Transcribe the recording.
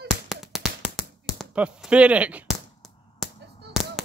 Pathetic.